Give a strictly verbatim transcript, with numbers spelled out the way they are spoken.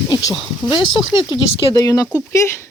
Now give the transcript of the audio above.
Нічого, висохне, тоді скидаю на кубки.